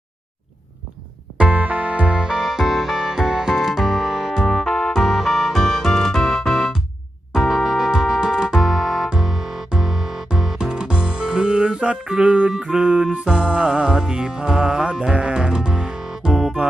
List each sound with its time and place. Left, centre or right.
1.4 s music: right
1.6 s music: right
2.1 s music: right
2.4 s music: centre
4.4 s music: centre
4.9 s music: centre; by 8.6 s right
8.6 s music: centre
10.6 s music: right
12.5 s music: centre
12.8 s music: right
14.8 s speech: right
15.7 s music: right